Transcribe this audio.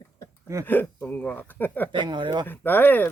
ผมงอก แต่งเอาได้บ่ ได้